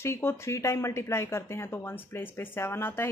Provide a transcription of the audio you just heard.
3 को 3 time multiply करते हैं तो वंस प्लेस पे 7 आता है।